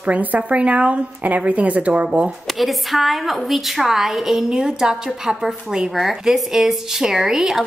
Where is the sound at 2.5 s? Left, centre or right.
Centre.